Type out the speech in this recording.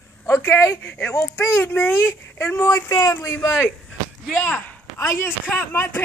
Okay? It will feed me and my family, mate. Yeah, I just crapped my pants.